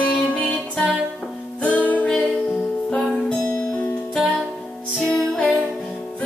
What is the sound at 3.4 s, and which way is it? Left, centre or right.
Music, left.